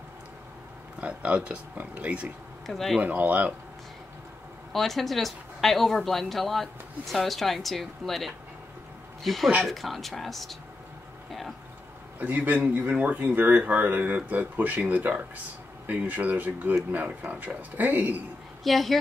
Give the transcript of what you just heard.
I was just lazy. You went all out. Well, I tend to just... I overblend a lot, so I was trying to let it you push have it. Contrast. Yeah. You've been working very hard at pushing the darks, making sure there's a good amount of contrast. Hey! Yeah,